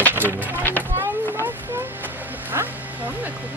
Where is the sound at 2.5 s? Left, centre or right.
Right.